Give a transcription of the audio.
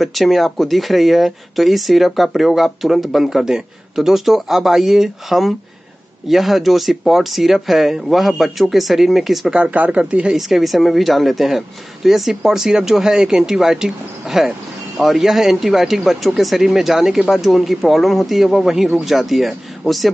बच्चे में आपको दिख रही है तो इस सिरप का प्रयोग आप तुरंत बंद कर दें। तो दोस्तों अब आइए हम यह जो सिपॉड सिरप है वह बच्चों के शरीर में किस प्रकार कार्य करती है इसके विषय में भी जान लेते हैं। तो यह सिपॉड सिरप जो है एक एंटीबायोटिक है और यह एंटीबायोटिक बच्चों के शरीर में जाने के बाद जो उनकी प्रॉब्लम होती है वह वहीं रुक जाती है। उससे।